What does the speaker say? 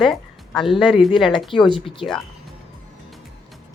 നല്ല രീതിയിൽ ഇളക്കി യോജിപ്പിക്കുക.